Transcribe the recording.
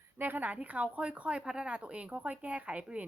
ในขณะที่เขาค่อยๆพัฒนาตัวเองค่อยๆแก้ไขเปลี่ยน